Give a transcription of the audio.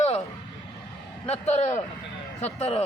69, 70।